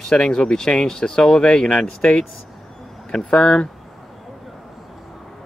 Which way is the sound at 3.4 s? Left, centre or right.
Left.